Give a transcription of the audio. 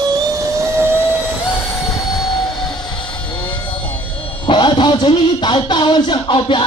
来头前一台大方向，后壁。